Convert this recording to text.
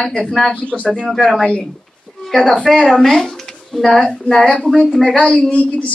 Εθνάρχη Κωνσταντίνο Καραμανλή. Καταφέραμε να έχουμε τη μεγάλη νίκη της.